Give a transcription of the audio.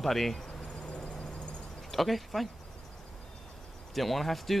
Buddy. Okay, fine. Didn't want to have to do